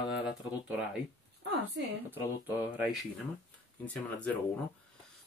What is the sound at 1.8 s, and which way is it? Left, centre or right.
Speech, right.